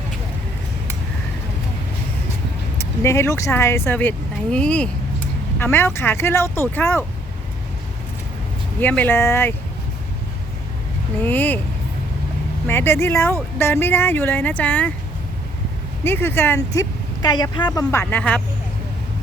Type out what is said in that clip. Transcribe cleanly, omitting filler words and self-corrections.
นี่ให้ลูกชาย service นี่ เอาแม่เอาขาขึ้นแล้วเอาตูดเข้า เยี่ยมไปเลย นี่ แม้เดือนที่แล้วเดินไม่ได้อยู่เลยนะจ๊ะ นี่คือการทิปกายภาพบำบัดนะครับ